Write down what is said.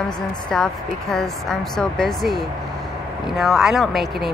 And stuff because I'm so busy. You know, I don't make any